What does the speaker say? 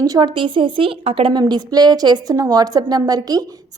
Shot తీసేసి అక్కడ మేము డిస్ప్లే చేస్తున్న వాట్సాప్ నెంబర్కి.